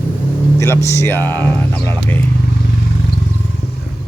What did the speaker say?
Tilapia na malalaki.